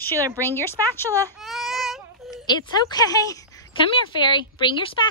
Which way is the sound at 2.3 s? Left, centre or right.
Centre.